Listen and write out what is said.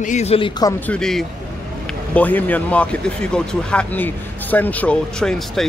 Easily come to the Bohemian Market if you go to Hackney Central train station.